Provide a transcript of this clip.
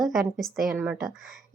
కనిపిస్తాయి అన్నమాట.